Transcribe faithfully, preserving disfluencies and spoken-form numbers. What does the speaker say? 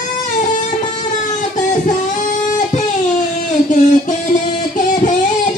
रामा के साथी के के लेके भेज।